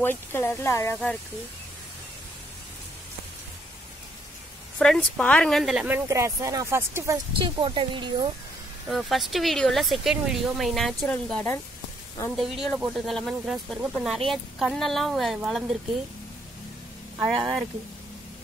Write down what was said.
White கலரில் அழகாக இருக்குது. ஃப்ரெண்ட்ஸ் பாருங்கள் இந்த லெமன் கிராஸை. நான் ஃபஸ்ட்டு போட்ட வீடியோ, ஃபஸ்ட்டு வீடியோவில் second video my natural garden, அந்த வீடியோவில் போட்டிருந்த லெமன் கிராஸ் பாருங்கள். இப்போ நிறைய கண்ணெல்லாம் வளர்ந்துருக்கு, அழகாக இருக்குது.